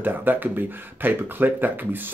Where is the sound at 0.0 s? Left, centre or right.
Right.